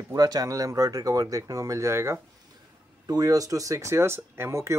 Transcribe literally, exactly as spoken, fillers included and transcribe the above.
पूरा channel embroidery का work देखने को मिल जाएगा। Two years to six years M O Q.